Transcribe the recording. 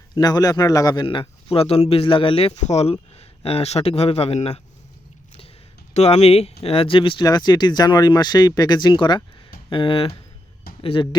না হলে আপনারা লাগাবেন না। পুরাতন বীজ লাগাইলে ফল সঠিকভাবে পাবেন না। তো আমি যে বীজটি লাগাচ্ছি এটি জানুয়ারি মাসেই প্যাকেজিং করা। এই যে।